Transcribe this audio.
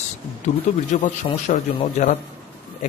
দ্রুত বীর্যপাত সমস্যার জন্য যারা।